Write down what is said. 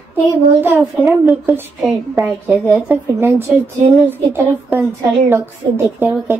ये बोलता है फिर ना बिल्कुल स्ट्रेट बैठ जाता है। तो फिर ना जो जिन उसकी तरफ कंसर्न लुक से देखते हुए।